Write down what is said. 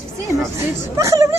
شفتيه ما شفتيش؟ ما خلاونيش.